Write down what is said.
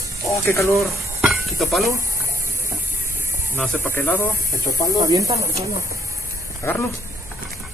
Oh, qué calor. Quito palo. No sé para qué lado. Echo palo. Aviéntalo al suelo. Agárralo.